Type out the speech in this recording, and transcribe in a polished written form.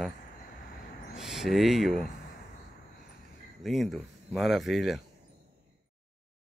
Cheio. Lindo, maravilha.